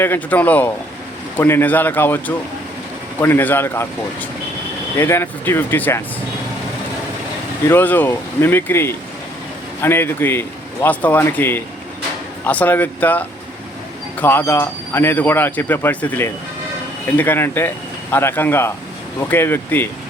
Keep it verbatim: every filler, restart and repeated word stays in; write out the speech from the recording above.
ఉపయోగించడంలో కొన్ని నిజాలు కావచ్చు, కొన్ని నిజాలు కాకపోవచ్చు. ఏదైనా fifty fifty chance. ఈరోజు మిమిక్రీ అనేది వాస్తవానికి అసలు వ్యక్త కాదా అనేది కూడా చెప్పే పరిస్థితి లేదు. ఎందుకనంటే ఆ రకంగా ఒకే వ్యక్తి.